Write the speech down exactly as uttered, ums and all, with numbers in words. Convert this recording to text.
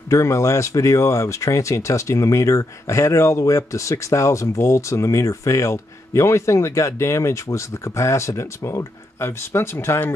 During my last video, I was transient testing the meter. I had it all the way up to six thousand volts and the meter failed. The only thing that got damaged was the capacitance mode. I've spent some time